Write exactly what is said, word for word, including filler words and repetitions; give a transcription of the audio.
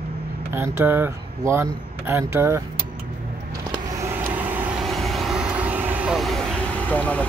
Enter one, enter. Okay, turn on the